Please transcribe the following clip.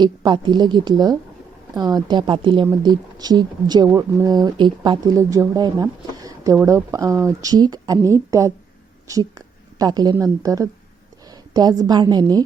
एक पातेलं घेतलं. त्या पातेल्यामध्ये चीक एक पातेलं जेवढं आहे ना तेवढं चीक आणि त्या चीक टाकल्यानंतर त्याच भांड्याने.